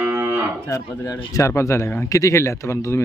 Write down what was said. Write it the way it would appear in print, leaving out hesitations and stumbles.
चार पाच गाड्या. चार पाच झाल्या का? किती खेळले आतापर्यंत तुम्ही?